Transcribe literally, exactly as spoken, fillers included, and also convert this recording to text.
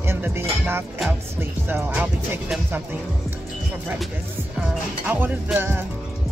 In the bed, knocked out sleep. So I'll be taking them something for breakfast. Um, I ordered the